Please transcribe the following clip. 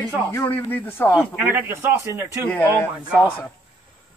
You don't even need the sauce. And I got your sauce in there too. Yeah, oh my god. Salsa.